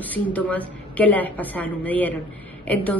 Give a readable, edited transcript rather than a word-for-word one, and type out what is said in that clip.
Síntomas que la vez pasada no me dieron. Entonces,